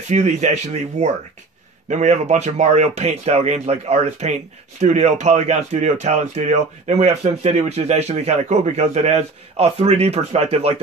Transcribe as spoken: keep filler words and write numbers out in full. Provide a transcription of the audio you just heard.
A few of these actually work. Then we have a bunch of Mario Paint style games like Artist Paint Studio, Polygon Studio, Talent Studio. Then we have SimCity, which is actually kind of cool because it has a three D perspective like the